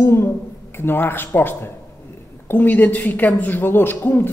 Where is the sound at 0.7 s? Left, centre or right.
Left.